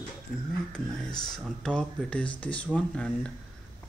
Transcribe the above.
Make nice. On top it is this one, and